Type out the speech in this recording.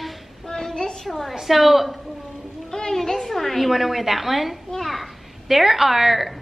On this one. So, On this one. You want to wear that one? Yeah. There are